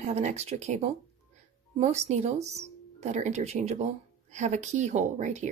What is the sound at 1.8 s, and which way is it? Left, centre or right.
Speech, right.